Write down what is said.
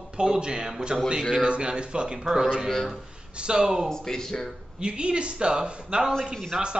Pole Jam, which I'm thinking is fucking Pearl Jam. So Space Jam. You eat his stuff. Not only can you not stop.